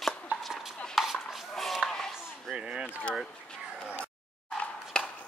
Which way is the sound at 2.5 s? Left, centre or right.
Centre.